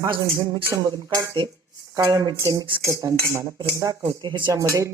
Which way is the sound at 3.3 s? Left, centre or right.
Right.